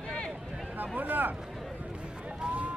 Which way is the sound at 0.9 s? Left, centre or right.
Right.